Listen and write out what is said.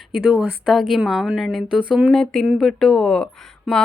ಇದು ಹೊಸದಾಗಿ ಮಾವಿನ ಹಣ್ಣಿಂದು ಸುಮ್ಮನೆ ತಿಂದ್ಬಿಟ್ಟು.